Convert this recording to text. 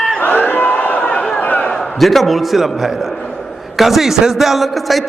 যেটা বলছিলাম ভাইরা, কাজেই সেজদায় আল্লাহর কাছে চাইতে।